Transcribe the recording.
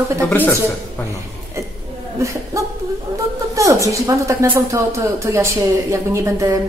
Dobre Trochę tak jest, serce, pani ma. No dobrze, jeśli pan to tak nazwał, to ja się jakby nie będę.